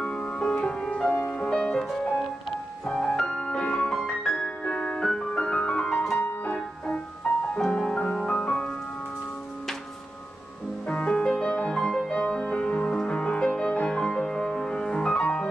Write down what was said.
(no speech)